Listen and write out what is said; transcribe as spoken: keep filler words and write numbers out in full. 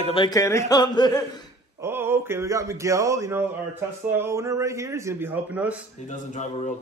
The mechanic on there. Oh, okay. We got Miguel, you know, our Tesla owner right here. He's gonna be helping us. He doesn't drive a real